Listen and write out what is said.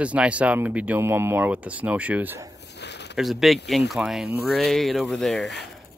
It's nice out. I'm gonna be doing one more with the snowshoes. There's a big incline right over there.